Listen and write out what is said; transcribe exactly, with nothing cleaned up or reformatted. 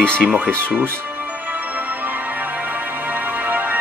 Santísimo Jesús.